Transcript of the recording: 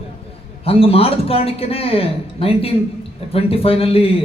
ಹಂಗೆ ಮಾಡಿದ ಕಾರಣಕ್ಕೇ 1925ನಲ್ಲಿ.